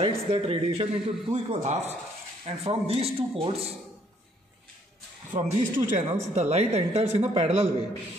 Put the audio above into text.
Divides that radiation into two equal halves, and from these two ports, from these two channels, the light enters in a parallel way.